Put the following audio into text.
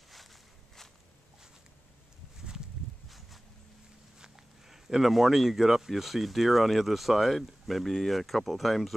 In the morning you get up, you see deer on the other side, maybe a couple times.